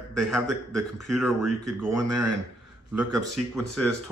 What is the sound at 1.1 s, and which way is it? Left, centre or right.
Speech, centre.